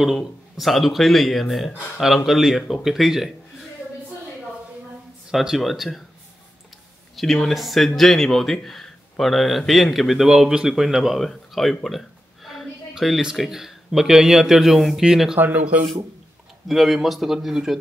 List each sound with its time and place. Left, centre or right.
0.0 s speech: centre
5.3 s speech: centre
7.2 s speech: centre
15.3 s speech: right
16.6 s speech: centre